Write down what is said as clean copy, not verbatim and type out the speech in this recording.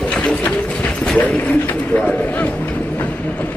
Ray Houston driving.